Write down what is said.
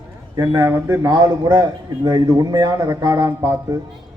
என்னை வந்து 4 முறை இது உண்மையான ரெக்கார்டான்னு பார்த்து.